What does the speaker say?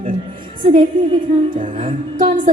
เสด็จพี่เพคะ จ๋า ก่อนเส